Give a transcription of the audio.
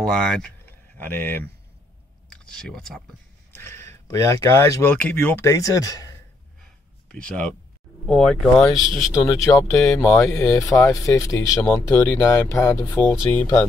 Line and see what's happening. But yeah, guys, we'll keep you updated. Peace out. Alright guys, just done a job there, my 550, so I'm on £39.14.